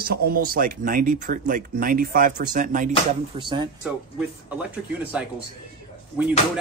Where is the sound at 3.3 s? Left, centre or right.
Centre.